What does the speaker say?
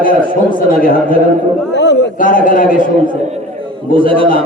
কারা শুনছেন আগে হাত দেখান তো, কারা কারা আগে শুনছেন? বোঝা গেল।